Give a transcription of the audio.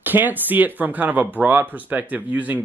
Can't see it from kind of a broad perspective using